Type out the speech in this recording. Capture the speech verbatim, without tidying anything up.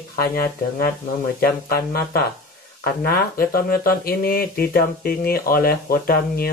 Hanya dengan memejamkan mata. Karena weton-weton ini didampingi oleh khodam Nyi.